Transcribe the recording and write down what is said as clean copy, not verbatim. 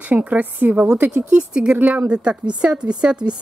Очень красиво. Вот эти кисти, гирлянды так висят, висят, висят.